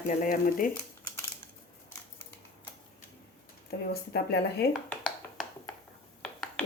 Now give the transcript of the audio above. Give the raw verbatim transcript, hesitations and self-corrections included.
आपल्याला यामध्ये. तर व्यवस्थित आपल्याला हे.